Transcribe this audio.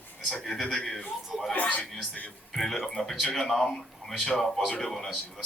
ऐसा कहते थे कि हमारे जो सीनियर्स थे कि ट्रेलर, अपना पिक्चर का नाम हमेशा पॉजिटिव होना चाहिए।